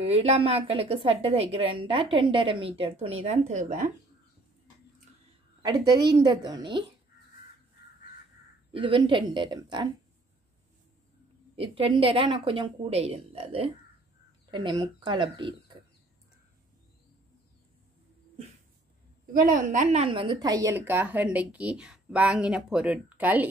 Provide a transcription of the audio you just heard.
இளமாக்களுக்கு சட்டை தைக்கிறேன்டா 2.5 மீட்டர் துணி தான் தேவை. அடுத்தது இந்த துணி, இதுவும் 2.5 தான். இது 2.5 நான் கொஞ்சம் கூட இருந்தது, 2.75 அப்படி இருக்குது. இவ்வளவு தான் நான் வந்து தையலுக்காக இன்றைக்கு வாங்கின பொருட்கள்.